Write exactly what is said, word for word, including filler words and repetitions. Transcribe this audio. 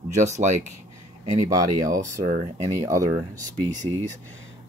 just like anybody else or any other species.